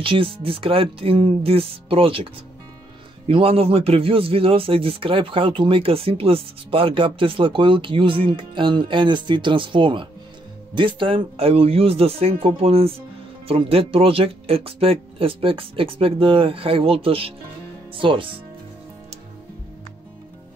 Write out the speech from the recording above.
Which is described in this project. In one of my previous videos I described how to make a simplest spark gap Tesla coil using an NST transformer. This time I will use the same components from that project, expect the high voltage source.